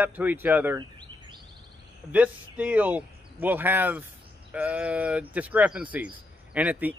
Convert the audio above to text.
Up to each other, this steel will have discrepancies, and at the